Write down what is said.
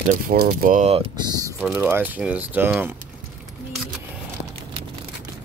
They're $4 for a little ice cream that's dumb.